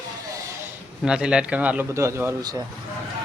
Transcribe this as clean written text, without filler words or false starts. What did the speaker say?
નથી લાઇટ કરવા, આટલું બધું અજવાળું છે.